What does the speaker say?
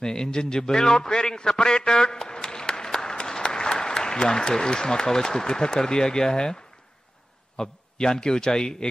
Engine gimbal Payload fairing separated. यान से ऊष्मा कवच को पृथक कर दिया गया है। अब यान की ऊंचाई।